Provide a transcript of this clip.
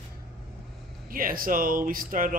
Yeah, so we started